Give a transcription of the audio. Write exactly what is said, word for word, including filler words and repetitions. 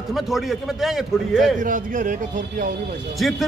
में थोड़ी है कि मैं देंगे थोड़ी है। राज की हर एक अथॉरिटी आओगी भाई साहब। जितनी।